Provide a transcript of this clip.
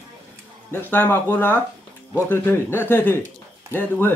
Next time a kona bol thei thei, neh thei thei, neh diu ahi.